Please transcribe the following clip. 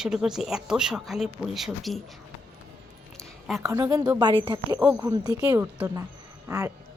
শুরু করছি, এত সকালে পুরি সবজি। এখনও কিন্তু বাড়ি থাকলে ও ঘুম থেকেই উঠতো না। আর।